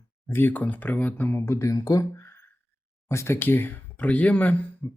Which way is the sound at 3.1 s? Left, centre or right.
Left.